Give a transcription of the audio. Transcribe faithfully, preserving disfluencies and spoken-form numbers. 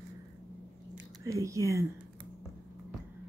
But again,